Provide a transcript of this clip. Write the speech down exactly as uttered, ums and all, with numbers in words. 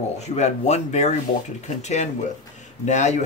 You had one variable to contend with. Now you